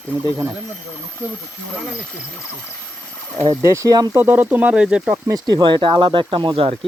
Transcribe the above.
তুমি দেখে নাও। দেশি আম তো ধরো তোমার এই যে টক মিষ্টি হয়, এটা আলাদা একটা মজা আর কি।